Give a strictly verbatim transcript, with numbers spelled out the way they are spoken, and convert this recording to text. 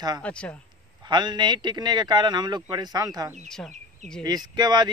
था। अच्छा। फल नहीं टिकने के कारण हम लोग परेशान था। अच्छा जी। इसके बाद।